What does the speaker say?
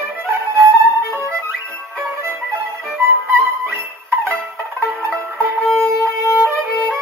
(no speech)